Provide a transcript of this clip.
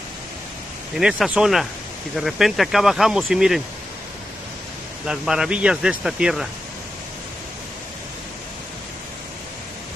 En esta zona, y de repente acá bajamos y miren las maravillas de esta tierra.